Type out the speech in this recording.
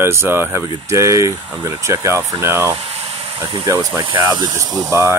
Guys, have a good day. I'm going to check out for now. I think that was my cab that just flew by.